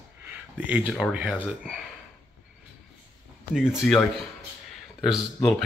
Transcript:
The agent already has it. You can see like there's little